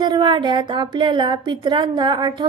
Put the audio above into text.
पंधरवाड्यात आपल्याला पितरांना आठवण.